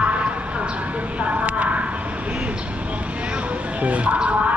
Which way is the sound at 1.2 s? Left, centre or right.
Right.